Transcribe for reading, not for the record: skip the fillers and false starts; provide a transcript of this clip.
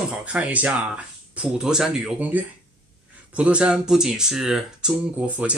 正好看一下普陀山旅游攻略。普陀山不仅是中国佛教。